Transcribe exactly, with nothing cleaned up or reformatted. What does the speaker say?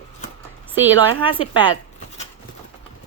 สี่ร้อยห้าสิบแปด